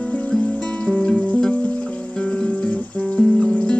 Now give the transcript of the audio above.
(no speech)